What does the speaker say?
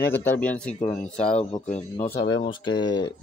Tiene que estar bien sincronizado porque no sabemos qué.